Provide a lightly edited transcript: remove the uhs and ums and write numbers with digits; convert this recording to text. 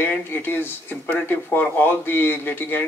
It is imperative for all the litigants.